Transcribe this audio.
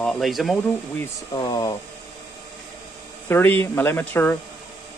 Laser model with 30 millimeter.